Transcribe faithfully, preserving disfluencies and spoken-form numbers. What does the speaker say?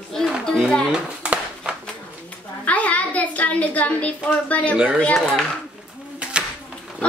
You do that. Mm-hmm. I had this kind of gum before, but it was yellow. There's one.